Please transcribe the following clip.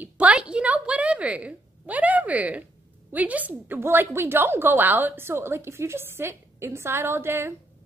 But, you know, whatever. Whatever. We just, like, we don't go out. So, like, if you just sit inside all day,